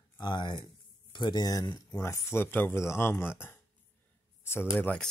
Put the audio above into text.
I put in when I flipped over the omelet. So they like